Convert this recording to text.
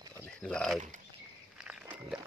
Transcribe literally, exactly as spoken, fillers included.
នេះឡើង។